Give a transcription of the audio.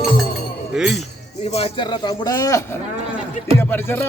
నీ బాచర్రా తమ్ముడా, ఇక పరిచర్రా.